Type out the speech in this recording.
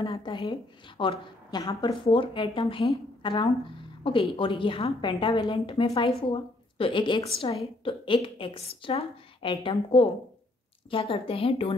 बनाता है और यहाँ पर 4 एटम है अराउंड, ओके, और यहाँ पेंटावेलेंट में 5 हुआ तो एक एक्स्ट्रा है, तो एक एक्स्ट्रा एटम को क्या करते हैं,